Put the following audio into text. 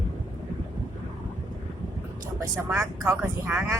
เจ้าไปสมัครเขาก็สิหางาน